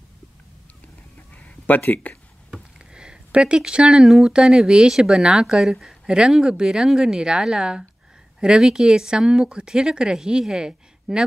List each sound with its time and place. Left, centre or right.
1.3 s a sound: left
1.8 s speech: left
2.9 s speech: centre